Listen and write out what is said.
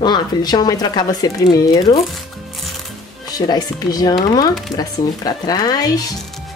Vamos lá, filho, deixa a mamãe trocar você primeiro. Vou tirar esse pijama, bracinho pra trás.